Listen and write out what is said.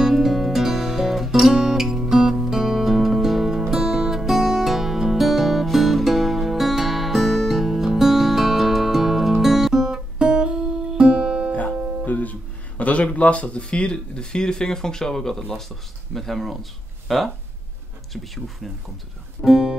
Ja, dat is hem. Maar dat is ook het lastig. De vierde vinger vond ik zelf ook altijd lastigst met hammer-ons. Ja? Dus een beetje oefenen en dan komt het wel.